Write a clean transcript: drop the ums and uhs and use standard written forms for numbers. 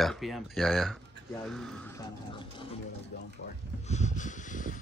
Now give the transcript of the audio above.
RPM. Yeah. Yeah, you kind of had it. You knew what I was going for.